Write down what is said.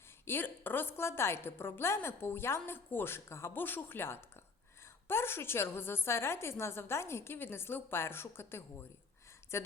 І розкладайте проблеми по уявних кошиках або шухлядках. В першу чергу зосередьтесь на завданнях, які віднесли в першу категорію. Це